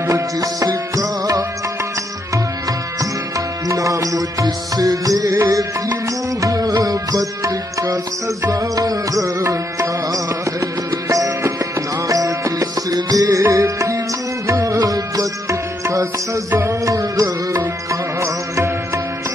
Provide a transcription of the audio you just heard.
जिसका नाम जिसने भी मोहब्बत का सजा रखा है, नाम जिसने भी मोहब्बत का सजा रखा है।